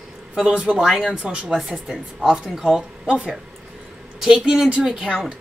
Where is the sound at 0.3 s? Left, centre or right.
Right.